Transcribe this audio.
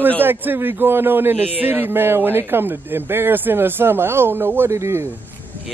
This activity going on in the city, man, when it come to embarrassing or something, I don't know what it is.